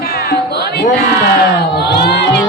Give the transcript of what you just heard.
Govinda.